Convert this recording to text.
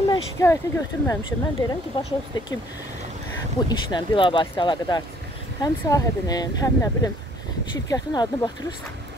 Mən şikayətə götürməmişəm. Mən deyirəm ki, baş ofisdə kim bu işlə bilavasitə əlaqədardır. Həm sahibinin, həm nə bilim şirkətin adını batırırsa.